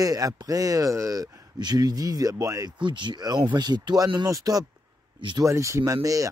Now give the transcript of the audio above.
Après, je lui dis, bon, écoute, on va chez toi. Non, non, stop. Je dois aller chez ma mère.